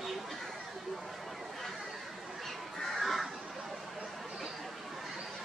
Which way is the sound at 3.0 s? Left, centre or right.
Centre.